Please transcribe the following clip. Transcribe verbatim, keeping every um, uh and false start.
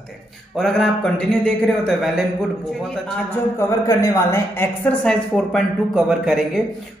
और अगर आप कंटिन्यू देख रहे हो तो well and good, बहुत अच्छा। आज जो हम कवर करने वाले हैं exercise four point two cover करेंगे।